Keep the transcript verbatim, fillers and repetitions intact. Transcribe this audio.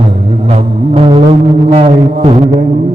നമ്മളൊന്നായി തുഴഞ്ഞ.